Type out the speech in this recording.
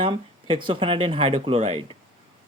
নাম fexofenadine hydrochloride.